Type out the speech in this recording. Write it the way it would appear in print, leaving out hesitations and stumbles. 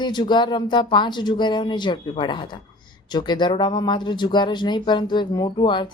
જુગાર રમતા પાંચ જુગારીઓને ઝડપી પાડ્યા હતા. જોકે દરોડામાં માત્ર જુગાર જ નહીં, પરંતુ એક મોટું આર્થિક